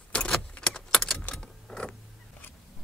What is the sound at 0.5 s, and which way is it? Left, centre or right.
Keys jangling, centre.